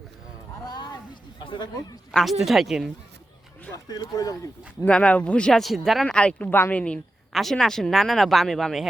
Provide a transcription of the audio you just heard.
আসতে থাকবো? আসতে থাকেন। আসতে গেলে পড়ে যাবো কিন্তু। না না, বসে আছি, দাঁড়ান, আর একটু বামে নিন। আসেন আসেন, না না না, বামে বামে। হ্যাঁ।